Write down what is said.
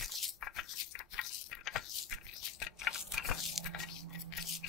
(no speech)